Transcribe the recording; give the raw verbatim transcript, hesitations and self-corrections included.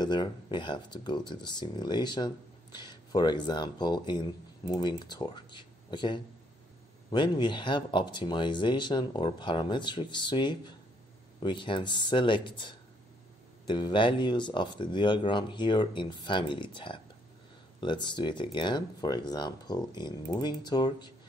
We have to go to the simulation, for example, in moving torque. Okay, when we have optimization or parametric sweep, we can select the values of the diagram here in family tab. Let's do it again. For example, in moving torque.